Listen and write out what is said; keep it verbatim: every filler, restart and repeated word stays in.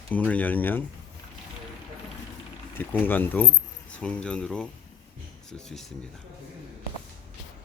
문을 열면 뒷공간도 성전으로 쓸 수 있습니다.